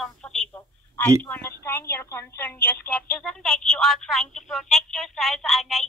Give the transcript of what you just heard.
Comfortable. I do understand your concern, your skepticism, that you are trying to protect yourself, and I